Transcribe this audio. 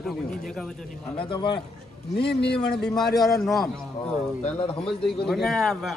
हमें तो नी नी वण बीमारी वाला नाम। हाँ, पहला तो समझते ही कोनी। मने।